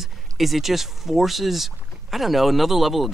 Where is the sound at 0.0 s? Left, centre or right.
Centre.